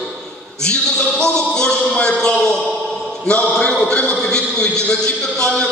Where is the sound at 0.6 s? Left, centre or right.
Centre.